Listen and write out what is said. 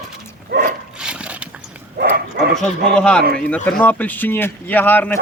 Аби щось було гарне. І на Тернопільщині є гарне.